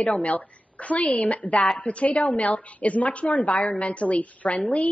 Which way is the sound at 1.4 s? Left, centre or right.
Left.